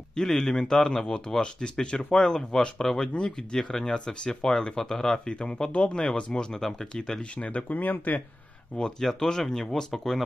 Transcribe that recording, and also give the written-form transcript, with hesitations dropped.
Или элементарно вот ваш диспетчер файлов, ваш проводник, где хранятся все файлы, фотографии и тому подобное, возможно, там какие-то личные документы. Вот, я тоже в него спокойно.